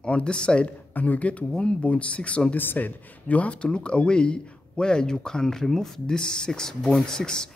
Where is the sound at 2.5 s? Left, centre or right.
Left.